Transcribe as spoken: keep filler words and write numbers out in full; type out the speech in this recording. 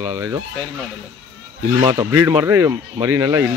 ಅಲ್ಲ ಇದು? ಸೇಲ್ ಮಾಡಲ್ಲ. ಇಲ್ಲಿ ಮಾತ್ರ ಬ್ರೀಡ್ ಮಾಡಿದ್ರೆ ಮರಿನೆಲ್ಲ ಇಲ್ಲಿ.